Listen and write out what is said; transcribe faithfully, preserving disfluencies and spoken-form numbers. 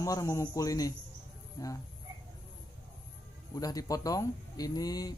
Memukul ini. Nah, udah dipotong, ini.